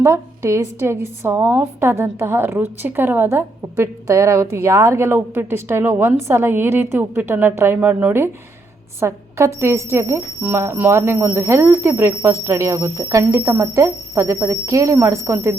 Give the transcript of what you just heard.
ಟೇಸ್ಟಿಯಾಗಿ ಸಾಫ್ಟ್ ಆದಂತಹ ರುಚಿಕರವಾದ ಉಪ್ಪಿಟ್ಟು ತಯಾರಾಗುತ್ತೆ. ಯಾರಿಗೆಲ್ಲ ಉಪ್ಪಿಟ್ಟು ಇಷ್ಟ ಇಲ್ಲೋ ಒಂದು ಸಲ ಈ ರೀತಿ ಉಪ್ಪಿಟ್ಟನ್ನು ಟ್ರೈ ಮಾಡಿ ನೋಡಿ. ಸಖತ್ ಟೇಸ್ಟಿಯಾಗಿ ಮಾರ್ನಿಂಗ್ ಒಂದು healthy breakfast ready ಆಗುತ್ತೆ. ಖಂಡಿತ ಮತ್ತೆ ಪದೇ ಪದೇ ಕೇಳಿ ಮಾಡಿಸ್ಕೊತಿದ್ದೆ.